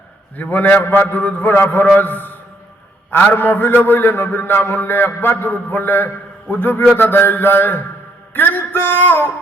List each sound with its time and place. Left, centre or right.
0.3 s a man's voice: left